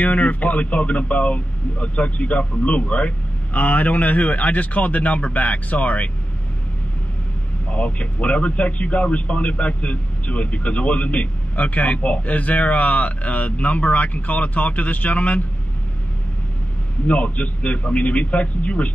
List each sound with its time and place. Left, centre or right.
0.0 s speech: left
7.7 s speech: left
17.1 s speech: left